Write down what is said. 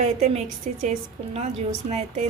అయితే మిక్సీ చేసుకున్న జ్యూస్ని అయితే.